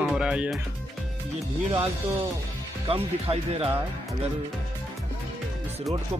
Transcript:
हो रहा है ये भीड़ आज तो कम दिखाई दे रहा है। अगर इस रोड को।